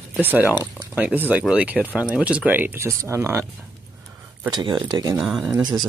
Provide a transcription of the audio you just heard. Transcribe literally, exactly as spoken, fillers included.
This I don't like. This is like really kid friendly, which is great. It's just I'm not particularly digging that. And this is